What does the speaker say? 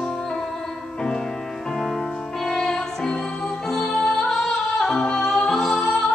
Yes, you.